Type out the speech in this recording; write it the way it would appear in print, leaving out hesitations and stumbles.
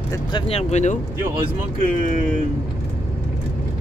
Peut-être prévenir Bruno. Dis, heureusement que.